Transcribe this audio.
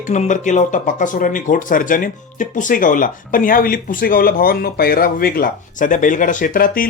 एक नंबर केला होता बकासूर आणि घोट सर्जाने ते पुसेगावला. पण ह्यावेळी पुसेगावला भावांनो पैरा वेगला. सध्या बैलगाडा क्षेत्रातील.